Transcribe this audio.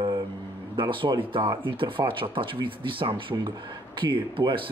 dalla solita interfaccia TouchWiz di Samsung, che può essere